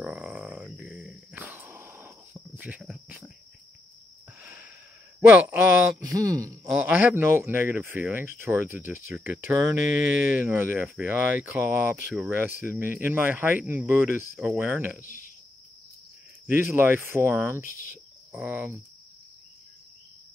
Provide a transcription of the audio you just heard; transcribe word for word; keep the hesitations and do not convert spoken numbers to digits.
Froggy. Gently. Well, uh, hmm, uh, I have no negative feelings towards the district attorney nor the F B I cops who arrested me. In my heightened Buddhist awareness, these life forms um,